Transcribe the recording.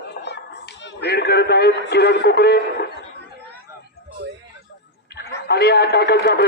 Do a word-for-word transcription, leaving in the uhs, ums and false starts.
Red करत आहेत किरण कोकरे आणि या टॅकलचा.